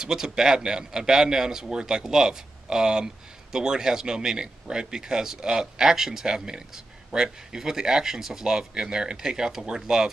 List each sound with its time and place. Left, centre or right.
0.0 s speech: centre